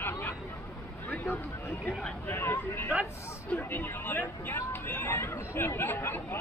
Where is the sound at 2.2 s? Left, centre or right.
Left.